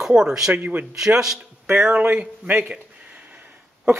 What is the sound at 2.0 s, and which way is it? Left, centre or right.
Speech, right.